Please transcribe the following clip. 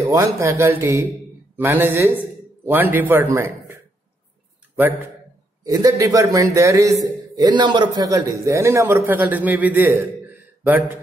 One faculty manages one department, but in the department there is a number of faculties, any number of faculties may be there, but